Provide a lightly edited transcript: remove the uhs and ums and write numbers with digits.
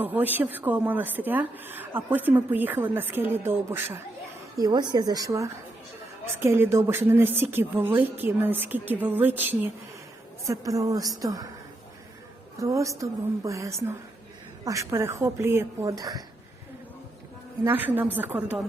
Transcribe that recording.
Гошівського монастиря, а потім ми поїхали на скелі Довбуша. І ось я зайшла в скелі Довбуша. Вони настільки великі, вони настільки величні. Це просто, просто бомбезно. Аж перехоплює подих. І нащо нам за кордон?